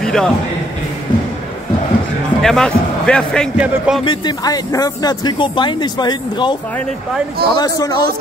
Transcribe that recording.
Wieder. Er macht, wer fängt, der bekommt mit dem alten Höfner-Trikot. Beinlich war hinten drauf. Beinlich, beinlich. Aber ist schon aus.